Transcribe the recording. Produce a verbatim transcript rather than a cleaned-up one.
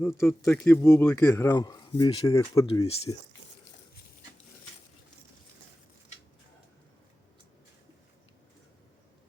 Ну, тут такі бублики грам більше як по двісті.